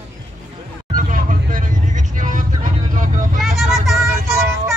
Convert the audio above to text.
反対の入り口に回ってご入場ください。